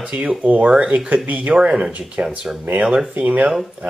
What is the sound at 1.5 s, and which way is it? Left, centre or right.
Speech, right.